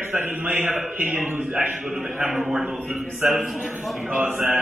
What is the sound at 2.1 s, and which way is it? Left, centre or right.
Speech, right.